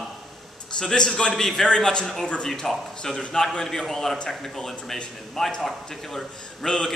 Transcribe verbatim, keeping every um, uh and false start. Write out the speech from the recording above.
So this is going to be very much an overview talk. So there's not going to be a whole lot of technical information in my talk in particular. I'm really looking